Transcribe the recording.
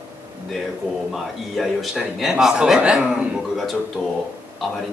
でこうまあ言い合いをしたりね。まあそうだね。僕がちょっとあまり。